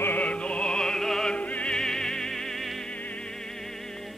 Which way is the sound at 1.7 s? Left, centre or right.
Centre.